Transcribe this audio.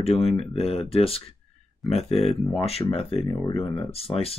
Doing the disc method and washer method, we're doing the slice.